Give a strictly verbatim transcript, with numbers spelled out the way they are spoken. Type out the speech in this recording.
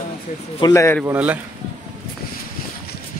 ஃபுல்லாக ஏறி போகணும்ல.